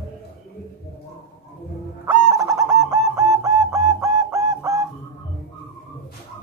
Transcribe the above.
(no speech)